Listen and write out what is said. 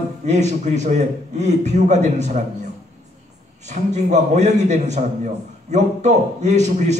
예수 그리스도의 이 비유가 되는 사람이요, 상징과 모형이 되는 사람이요, 욥도 예수 그리스도.